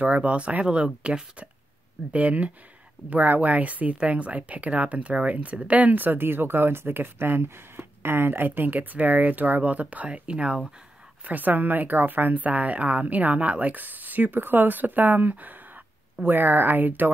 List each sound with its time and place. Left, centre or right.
0.0 s speech: right
11.2 s speech: right